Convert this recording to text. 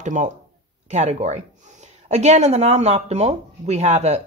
Optimal category. Again, in the nonoptimal, we have a